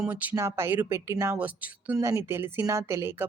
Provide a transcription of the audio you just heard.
వచ్చినా, పైరు పెట్టినా వస్తుందని తెలిసినా తెలియక.